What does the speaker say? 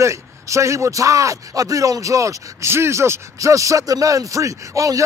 Saying he was tired of being on drugs. Jesus just set the man free on yesterday.